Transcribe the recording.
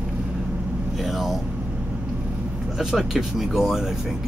You know, that's what keeps me going, I think.